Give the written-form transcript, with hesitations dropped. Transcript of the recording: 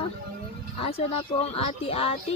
Asa na po ang ati-ati?